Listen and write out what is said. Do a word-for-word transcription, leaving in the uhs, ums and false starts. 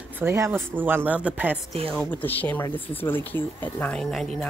So they have a slew. I love the pastel with the shimmer. This is really cute at nine ninety-nine.